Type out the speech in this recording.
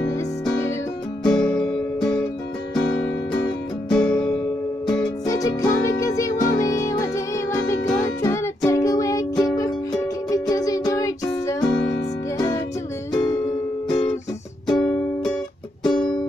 Missed you. Said you call me 'cause you want me, one day you let me go, trying to take away, keep her, keep me 'cause you know you're just so scared to lose.